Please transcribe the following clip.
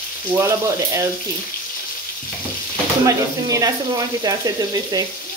We're all about the healthy. Somebody see me in a supermarket and said to me, say,